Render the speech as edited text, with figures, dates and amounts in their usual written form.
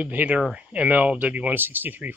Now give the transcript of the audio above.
Hey there, ML W163.